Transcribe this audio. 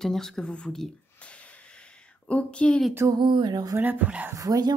Obtenir ce que vous vouliez. Ok les taureaux, alors voilà pour la voyance.